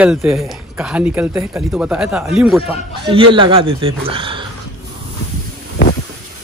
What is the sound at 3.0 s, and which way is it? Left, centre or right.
Speech, centre.